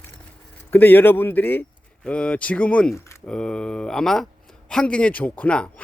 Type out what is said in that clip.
근데 여러분들이 지금은 아마 환경이 좋거나.